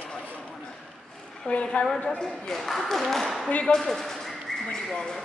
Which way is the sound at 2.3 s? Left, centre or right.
Centre.